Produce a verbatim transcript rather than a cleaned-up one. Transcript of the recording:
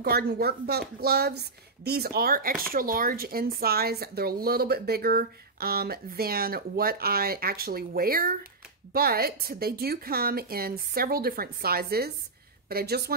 Garden work gloves. These are extra large in size. They're a little bit bigger um, than what I actually wear, but they do come in several different sizes. But I just want